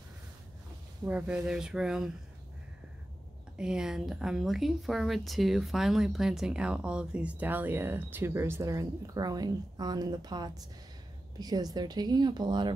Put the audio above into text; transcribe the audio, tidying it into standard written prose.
wherever there's room. And I'm looking forward to finally planting out all of these dahlia tubers that are growing on in the pots, because they're taking up a lot of